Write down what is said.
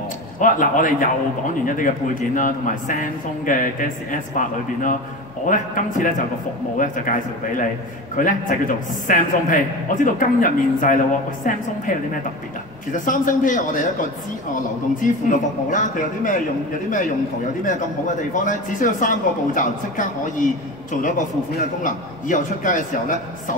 好啦，嗱，我哋又講完一啲嘅配件啦，同埋 Samsung 嘅 Galaxy S8裏邊啦，我咧今次咧就有個服務咧就介紹俾你，佢咧就叫做 Samsung Pay。我知道今日面世啦喎，喂， Samsung Pay 有啲咩特別啊？其實三星 Pay 係我哋一個流動支付嘅服務啦，佢有啲咩用？有啲咩用途？有啲咩咁好嘅地方呢？只需要三個步驟，即刻可以做咗個付款嘅功能。以後出街嘅時候呢，手